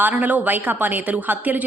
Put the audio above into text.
పాలనలో వైకాపా నేతలు హత్యలు.